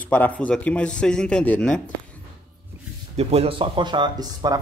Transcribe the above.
Parafusos aqui, mas vocês entenderam, né? Depois é só acochar esses parafusos.